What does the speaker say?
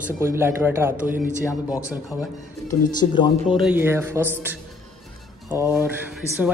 से कोई भी लेटर वेटर आता हो, ये नीचे यहाँ पे बॉक्स रखा हुआ है। तो नीचे ग्राउंड फ्लोर है, ये है फर्स्ट। और इसमें।